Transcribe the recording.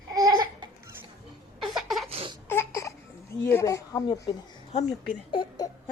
Ye be, ham yap beni. Ham yap beni.